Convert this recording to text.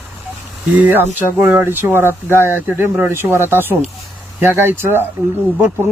ही आमच्या गोळेवाडी शिवारात गाय आहे, ते डेंबरेवाडी शिवारात असून ह्या गाईचं भरपूर.